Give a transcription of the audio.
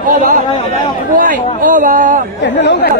အော်ပါပွိုင်အော်ပါကဲနှလုံးက။